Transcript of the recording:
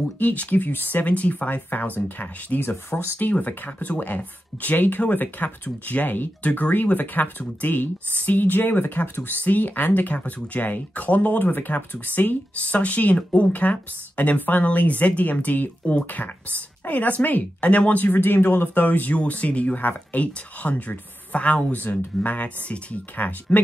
Will each give you 75,000 cash. These are Frosty with a capital F, Jaco with a capital J, Degree with a capital D, CJ with a capital C and a capital J, Conlord with a capital C, Sushi in all caps, and then finally ZDMD all caps. Hey, that's me. And then once you've redeemed all of those, you will see that you have 800,000 Mad City cash.